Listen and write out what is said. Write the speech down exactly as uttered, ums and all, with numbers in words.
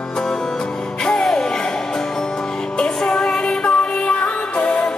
Hey, is there anybody out there?